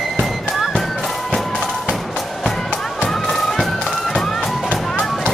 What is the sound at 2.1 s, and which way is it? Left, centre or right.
Music, centre.